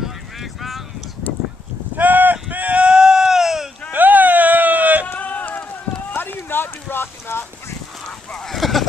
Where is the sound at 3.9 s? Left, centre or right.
Right.